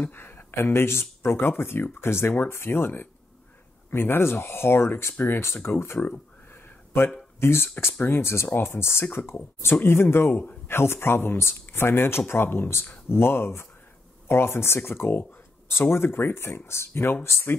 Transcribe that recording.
And they just broke up with you because they weren't feeling it. I mean, that is a hard experience to go through. But these experiences are often cyclical. So even though health problems, financial problems, love are often cyclical, so are the great things. You know, sleep.